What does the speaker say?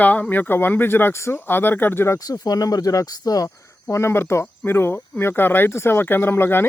మీ యొక్క 1B xerox, Aadhaar card xerox, phone number జిరాక్స్తో, phone నెంబర్తో మీరు మీ యొక్క రైతు సేవా కేంద్రంలో కానీ.